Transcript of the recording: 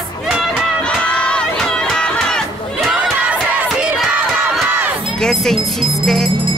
Que se insiste.